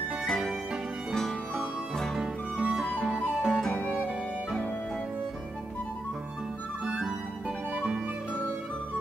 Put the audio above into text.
(no speech)